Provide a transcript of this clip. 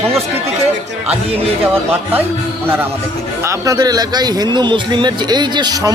সংস্কৃতিকে আগিয়ে নিয়ে যাওয়ার বার্তাই ওনারা আমাদেরকে দিয়েছেন। আপনাদের এলাকায় হিন্দু মুসলিমের যে এই যে।